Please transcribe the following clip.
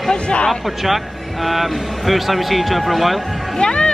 Putchak. Putchak. First time we've seen each other for a while. Yeah.